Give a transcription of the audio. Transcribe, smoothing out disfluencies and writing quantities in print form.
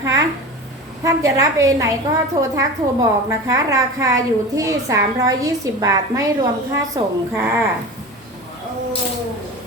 คะ ท่านจะรับเอไหนก็โทรทักโทรบอกนะคะ ราคาอยู่ที่ 320 บาทไม่รวมค่าส่งค่ะ